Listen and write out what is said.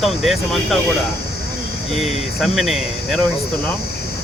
మొత్తం దేశమంతా కూడా ఈ సమ్మెని నిర్వహిస్తున్నాం.